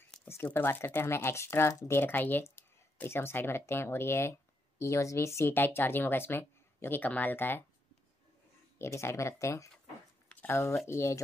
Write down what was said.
इसके ऊपर बात करते हैं, हमें एक्स्ट्रा दे रखा है ये, तो इसे हम साइड में रखते हैं। और ये USB C type charging होगा इसमें, जो कि कमाल का है, ये भी साइड में रखते हैं। अब ये जो